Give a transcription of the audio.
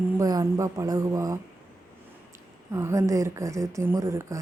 ரொம்ப அன்பாக பழகுவா. அகந்தை இருக்காது, திமிரு இருக்காது.